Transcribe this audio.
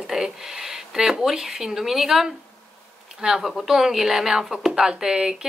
Alte treburi, fiind duminică. Mi-am făcut unghiile, mi-am făcut alte chestii.